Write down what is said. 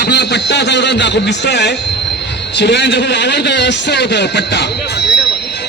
आपल्याला पट्टा चालवताना दाखवत दिसतोय. शिवरायांचा खूप आवडतं असं होतं पट्टा.